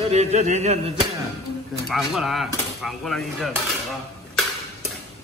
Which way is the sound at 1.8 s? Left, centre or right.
Centre.